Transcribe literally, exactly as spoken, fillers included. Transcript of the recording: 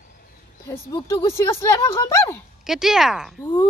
ফেচবুকটো গুচি গৈছিলে নহয়, গম পাই নাই? কেতিয়া?